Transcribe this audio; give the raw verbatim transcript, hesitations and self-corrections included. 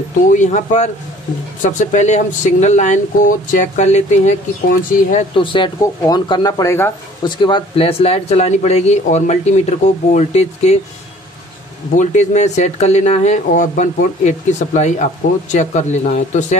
तो यहाँ पर सबसे पहले हम सिग्नल लाइन को चेक कर लेते हैं कि कौन सी है। तो सेट को ऑन करना पड़ेगा, उसके बाद फ्लैश लाइट चलानी पड़ेगी और मल्टीमीटर को वोल्टेज के वोल्टेज में सेट कर लेना है और one point eight की सप्लाई आपको चेक कर लेना है। तो सेट।